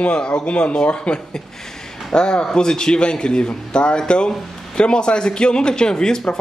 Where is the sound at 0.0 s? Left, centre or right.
Left.